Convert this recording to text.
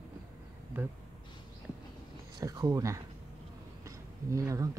ปึ๊บ สักครู่นะ ทีนี้เราต้อง